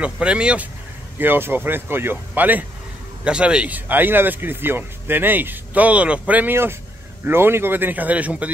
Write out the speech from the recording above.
Los premios que os ofrezco yo, ¿vale? Ya sabéis, ahí en la descripción tenéis todos los premios. Lo único que tenéis que hacer es un pedido.